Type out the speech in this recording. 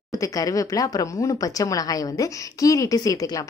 கருவேப்பிலை, அப்புறம் 3 பச்சை மிளகாயை வந்து கீறிட்டு சேர்த்துக்கலாம்.